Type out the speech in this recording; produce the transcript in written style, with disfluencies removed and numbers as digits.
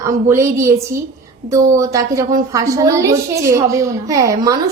বলেই দিয়েছি। তো তাকে যখন ফাঁসানো হচ্ছে, হ্যাঁ, মানুষ।